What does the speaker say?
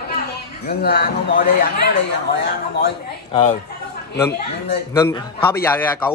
Ngưng ăn mồi đi, ăn nó đi, ngồi ăn mồi. Ngưng. Ngưng thôi bây giờ cậu.